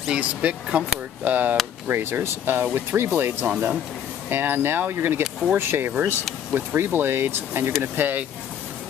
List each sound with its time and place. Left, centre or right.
0.2 s speech: right
1.9 s speech: right